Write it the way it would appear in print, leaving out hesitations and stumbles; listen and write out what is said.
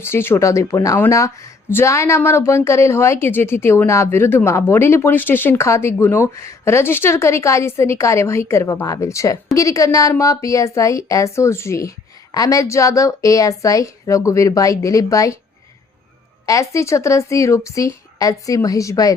શ્રી છોટાઉદેપુર નાઓના જાહેરનામાનો ભંગ કરેલ હોય કે જેથી તેઓના વિરુદ્ધમાં બોડેલી પોલીસ સ્ટેશન ખાતે ગુનો રજીસ્ટર કરી કાયદેસરની કાર્યવાહી કરવામાં આવેલ છે. કામગીરી કરનારમાં PSI SOG MH Jadav, ASI Raghuvirbhai Dilipbhai, SC Chhatrasinh Rupsinh, HC Maheshbhai.